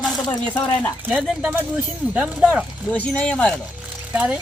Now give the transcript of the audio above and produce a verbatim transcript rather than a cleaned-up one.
તો પછી વેસવરાય ના. ઘેર જઈને તમારે ડોશીને મોઢામાં ઉડાડો. ડોશી નહીં અમારે તો. તારે.